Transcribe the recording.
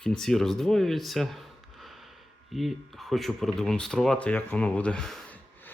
Кінці роздвоюється. І хочу продемонструвати, як воно буде.